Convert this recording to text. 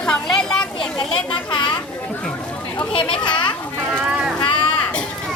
ของเล่นแลกเปลี่ยนกันเล่นนะคะ โอเคไหมคะ ค่ะ